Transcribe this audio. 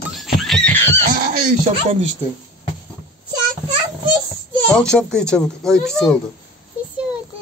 Ay, şapkan düştü. Şapkam düştü. Al şapkayı çabuk. Ay, pis oldu. Pis oldu.